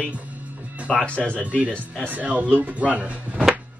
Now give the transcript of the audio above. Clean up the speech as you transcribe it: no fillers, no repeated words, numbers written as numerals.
Box says Adidas SL Loop Runner.